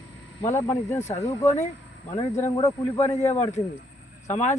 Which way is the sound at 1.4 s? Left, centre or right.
Left.